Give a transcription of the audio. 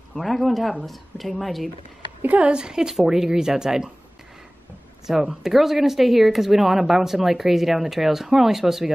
We're not going topless. We're taking my Jeep because it's 40 degrees outside. So the girls are going to stay here because we don't want to bounce them like crazy down the trails. We're only supposed to be